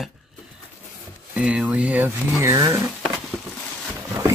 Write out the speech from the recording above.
And we have here.